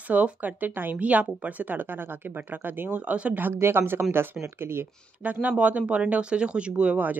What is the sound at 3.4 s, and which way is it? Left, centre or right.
A woman's voice, right.